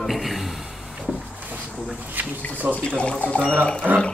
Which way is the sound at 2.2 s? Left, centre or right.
Right.